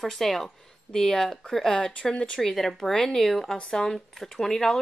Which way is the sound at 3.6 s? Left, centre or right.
Centre.